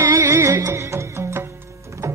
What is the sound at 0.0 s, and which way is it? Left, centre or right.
Music, right.